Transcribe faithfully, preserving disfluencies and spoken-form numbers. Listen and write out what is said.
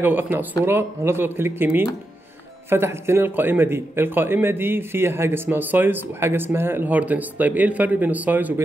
وقفنا على الصورة، هنضغط click يمين، فتحت لنا القائمة دي. القائمة دي فيها حاجة اسمها size وحاجه اسمها ال hardness. طيب إيه الفرق بين ال size وبين